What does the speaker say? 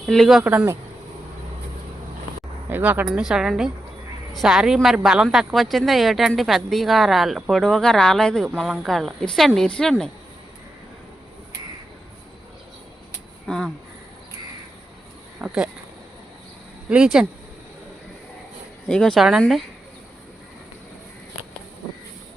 ఇల్లుగో అక్కడ ఉన్నాయి, ఇగో అక్కడ ఉన్నాయి చూడండి. సారీ మరి బలం తక్కువ వచ్చిందో ఏటండి, పెద్దగా పొడవుగా రాలేదు ములంకాళ్ళు. ఇరిసండి ఇరిసండి. ఓకే లీచండి. ఇగో చూడండి.